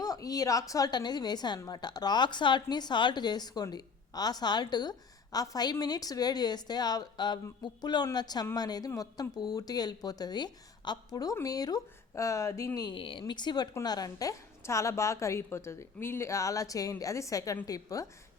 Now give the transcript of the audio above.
ఈ rock salt అనేది వేసాను అనమాట. రాక్ సాల్ట్ని సాల్ట్ చేసుకోండి. ఆ సాల్ట్ ఆ 5 మినిట్స్ వేడి చేస్తే ఆ ఉప్పులో ఉన్న చెమ్మ అనేది మొత్తం పూర్తిగా వెళ్ళిపోతుంది. అప్పుడు మీరు దీన్ని మిక్సీ పట్టుకున్నారంటే చాలా బాగా కరిగిపోతుంది. వీళ్ళు అలా చేయండి. అది సెకండ్ టిప్.